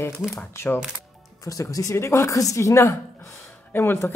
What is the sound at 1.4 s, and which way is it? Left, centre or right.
Speech, left.